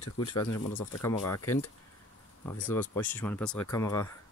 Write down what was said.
Gut, ich weiß nicht, ob man das auf der Kamera erkennt. Aber für sowas bräuchte ich mal eine bessere Kamera.